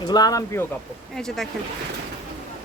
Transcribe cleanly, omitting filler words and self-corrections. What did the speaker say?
এগুলো আরামপ্রিয় কাপড়। এই যে দেখেন।